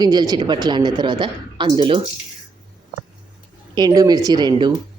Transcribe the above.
గింజలు చిటపట్లాడిన తర్వాత అందులో ఎండుమిర్చి 2,